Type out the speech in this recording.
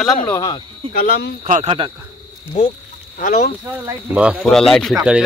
कलम लो, हाँ, कलम, खटक। Book, hello. वाह, पूरा लाइट फिट कर।